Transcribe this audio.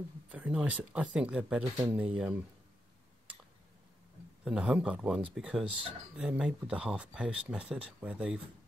Very nice. I think they're better than the Holmegaard ones because they're made with the half post method, where they've